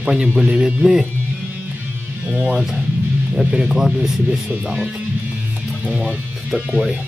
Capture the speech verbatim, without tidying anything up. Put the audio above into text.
Они были видны. Вот. Я перекладываю себе сюда вот. Вот такой.